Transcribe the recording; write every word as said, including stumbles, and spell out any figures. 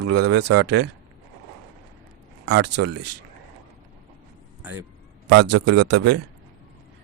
কত হবে? ছয় আটে আটচল্লিশ। আর এই পাঁচ যোগ করে কত হবে?